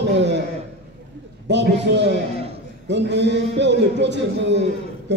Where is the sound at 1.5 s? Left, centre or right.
Right.